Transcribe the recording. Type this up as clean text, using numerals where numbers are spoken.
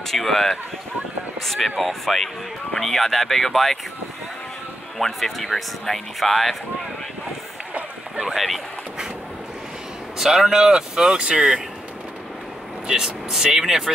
To a spitball fight. When you got that big a bike, 150 versus 95, a little heavy. So I don't know if folks are just saving it for